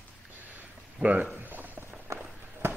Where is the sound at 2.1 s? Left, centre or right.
Right.